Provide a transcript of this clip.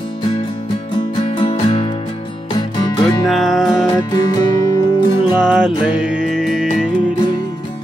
Good night, you moonlight lady.